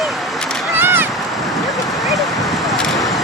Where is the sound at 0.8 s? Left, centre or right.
Right.